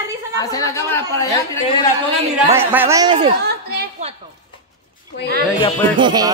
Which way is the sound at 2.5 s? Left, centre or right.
Centre.